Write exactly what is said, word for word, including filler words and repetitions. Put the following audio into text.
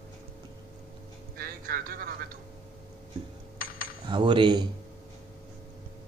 ए, खेळतोय का नव्हे तू? हो रे.